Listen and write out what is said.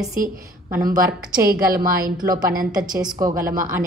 మనం వర్క్ చేయగలమా, ఇంట్లో పని అంతా చేసుకోగలమా అనే.